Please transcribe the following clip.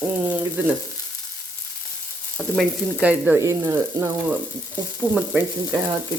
ಇದನ್ನು ಅದು ಮೆಣಸಿನ್ಕಾಯ್ದು ಏನು ನಾವು ಉಪ್ಪು ಮತ್ತು ಮೆಣಸಿನ್ಕಾಯಿ ಹಾಕಿ.